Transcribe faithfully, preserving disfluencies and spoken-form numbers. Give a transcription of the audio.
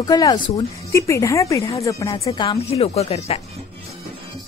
कला असून ती पिढ्यानपिढ्या जपण्याचं काम ही लोक करतात.